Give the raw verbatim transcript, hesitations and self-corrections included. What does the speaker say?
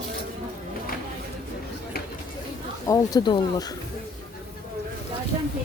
Olti dollar.